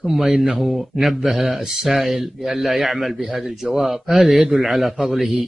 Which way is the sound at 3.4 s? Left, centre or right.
Centre.